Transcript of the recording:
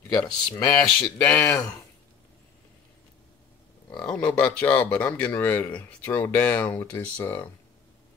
You got to smash it down. I don't know about y'all, but I'm getting ready to throw down with this.